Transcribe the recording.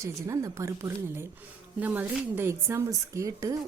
ஸ்டேஜ்னால் இந்த பருப்பொருள் நிலை. இந்த மாதிரி இந்த எக்ஸாம்பிள்ஸ் கேட்டு.